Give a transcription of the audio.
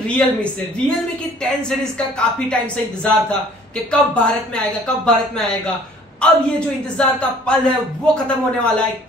Realme से। Realme की 10 series का काफी टाइम से इंतजार था कि कब भारत में आएगा, कब भारत में आएगा। अब ये जो इंतजार का पल है वो खत्म होने वाला है।